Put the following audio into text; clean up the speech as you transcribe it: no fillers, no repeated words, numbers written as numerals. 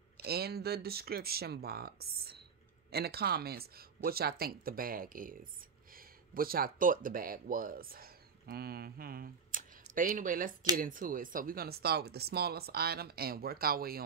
In the description box, in the comments, what y'all think the bag is. What y'all thought the bag was. But anyway, let's get into it. So we're going to start with the smallest item and work our way on.